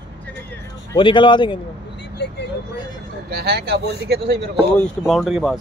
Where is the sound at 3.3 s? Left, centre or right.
Right.